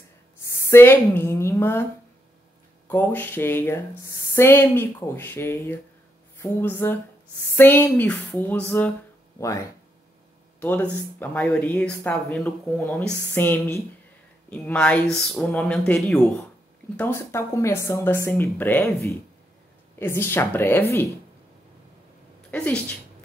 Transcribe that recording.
Semínima, colcheia, semicolcheia, fusa, semifusa. Uai, todas, a maioria está vindo com o nome semi mais o nome anterior. Então, se está começando a semibreve, existe a breve? Existe.